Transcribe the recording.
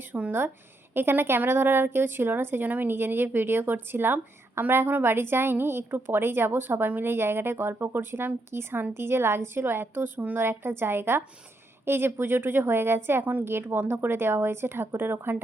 সুন্দর। এখানে ক্যামেরা ধরার আর কেউ ছিল না, সেজন্য আমি নিজে নিজে ভিডিও করছিলাম। আমরা এখনও বাড়ি যাইনি, একটু পরেই যাব। সবাই মিলে এই জায়গাটায় গল্প করছিলাম, কি শান্তি যে লাগছিল, এত সুন্দর একটা জায়গা। এই যে পুজো টুজো হয়ে গেছে, এখন গেট বন্ধ করে দেওয়া হয়েছে ঠাকুরের ওখানটা।